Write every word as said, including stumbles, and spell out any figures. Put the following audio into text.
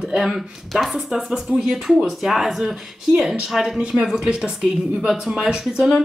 Ähm, das ist das, was du hier tust, ja, also hier entscheidet nicht mehr wirklich das Gegenüber zum Beispiel, sondern